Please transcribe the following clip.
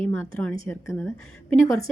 മാത്രമാണ് ചേർക്കുന്നത്. പിന്നെ കുറച്ച്